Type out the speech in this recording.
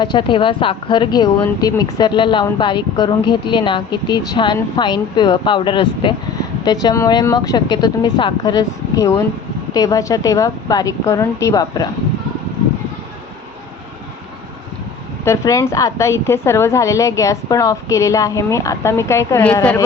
तेव्हाच्या तेव्हा साखर घेऊन ती मिक्सरला लावून बारीक करून घेतली ना की ती छान फाईन पावडर असते. त्याच्यामुळे मग शक्यतो तुम्ही साखरच घेऊन तेव्हाच्या तेव्हा बारीक करून ती वापरा. तर फ्रेंड्स, आता इथे सर्व झालेलं आहे, गॅस पण ऑफ केलेला आहे मी. आता मी काय करणार आहे, सर्व.